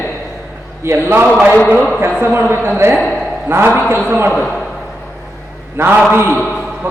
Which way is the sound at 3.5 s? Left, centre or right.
Right.